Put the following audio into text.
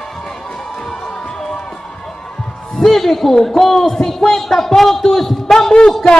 Cívico com 50 pontos, Bamuca.